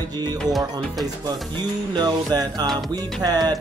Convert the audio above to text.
IG or on Facebook, you know that we've had